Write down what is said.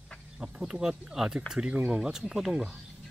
아, 포도가 아직 덜 익은 건가? 청포도인가?